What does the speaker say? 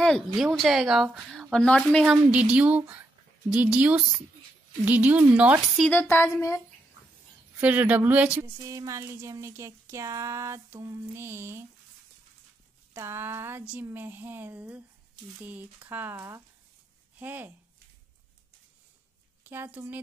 ये हो जाएगा। और नॉट में हम did you not see the Taj Mahal, फिर WH। जैसे मान लीजिए हमने किया, क्या तुमने ताजमहल देखा है, क्या तुमने।